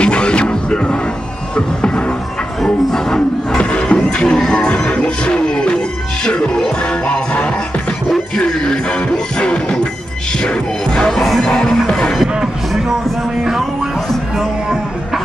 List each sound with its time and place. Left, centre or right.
0.0 s music: left
3.5 s music: left
8.6 s music: left